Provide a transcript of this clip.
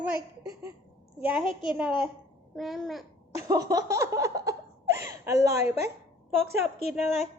ไม่ ยายให้กินอะไร มาม่า อร่อยไหมโฟกชอบกินอะไร